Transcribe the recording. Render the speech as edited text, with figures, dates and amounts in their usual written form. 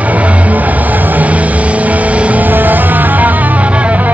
(no speech)